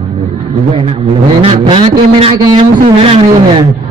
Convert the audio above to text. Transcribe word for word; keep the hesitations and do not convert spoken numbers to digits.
Iku enak mulai. Enak banget iki, enak kayak M C barang iki ya.